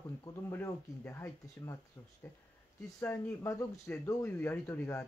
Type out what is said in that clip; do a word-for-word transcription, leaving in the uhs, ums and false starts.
に子ども料金で入ってしまったとして、実際に窓口でどういうやり取りがあっ